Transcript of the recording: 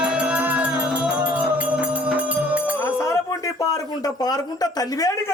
ఆసాల పుంటి పారుకుంటా పారుకుంటా తల్లివేడిక.